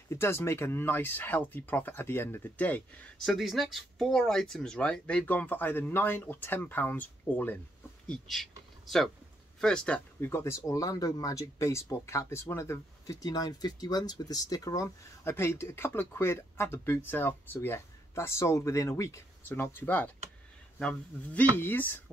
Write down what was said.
It does make a nice healthy profit at the end of the day. So these next four items, right, they've gone for either £9 or £10 all in each. So first up, we've got this Orlando Magic baseball cap. It's one of the 59.50 ones with the sticker on. I paid a couple of quid at the boot sale. So yeah, that's sold within a week, so not too bad. Now these,